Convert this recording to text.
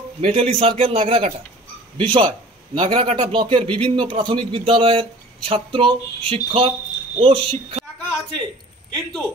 Meteli circle, Nagrakata. বিষয়: নাগরাকাটা ব্লকের বিভিন্ন প্রাথমিক বিদ্যালয়ের ছাত্র, শিক্ষক ও শিক্ষা টাকা আছে, কিন্তু।